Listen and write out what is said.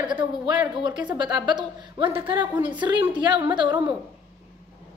Argatan waan argan wal keessa baxaabbatu, wanta kanaa kun sirrii miti yaa uummata Oromoo.